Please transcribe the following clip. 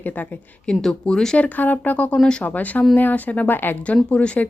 থাকে, কিন্তু পুরুষের খারাপটা কখনো সবার সামনে আসে না বা একজন পুরুষের।